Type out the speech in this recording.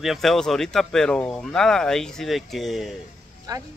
Bien feos ahorita, pero nada, ahí sí de que.